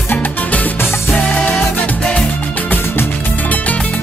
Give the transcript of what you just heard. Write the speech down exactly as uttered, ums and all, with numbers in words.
Atrévete.